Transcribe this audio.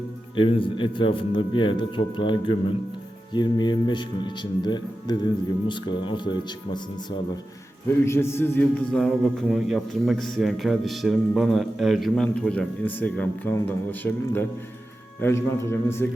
Evinizin etrafında bir yerde toprağa gömün. 20-25 gün içinde dediğiniz gibi muskaların ortaya çıkmasını sağlar. Ve ücretsiz yıldızname bakımı yaptırmak isteyen kardeşlerim bana Ercüment Hocam Instagram kanalından ulaşabilirler. Ercüment Hocam Instagram.